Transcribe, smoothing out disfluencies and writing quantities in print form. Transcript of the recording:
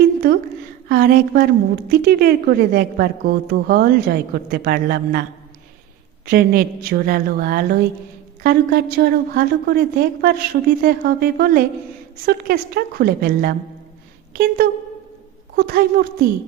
কিন্তু আর একবার মূর্তিটি বের করে দেখবার কৌতূহল জয় করতে পারলাম না। ট্রেনের জোরালো আলোয় কারুকার্য আরও ভালো করে দেখবার সুবিধে হবে বলে সুটকেসটা খুলে ফেললাম। কিন্তু কোথায় মূর্তি?